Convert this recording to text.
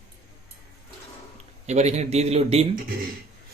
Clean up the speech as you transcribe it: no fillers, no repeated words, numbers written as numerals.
এবার এখানে দিয়ে দিল ডিম।